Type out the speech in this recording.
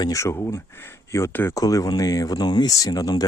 Шогун. І от коли вони в одному місці, на одному